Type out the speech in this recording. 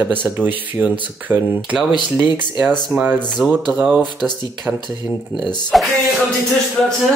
Besser durchführen zu können. Ich glaube, ich lege es erstmal so drauf, dass die Kante hinten ist. Okay, hier kommt die Tischplatte.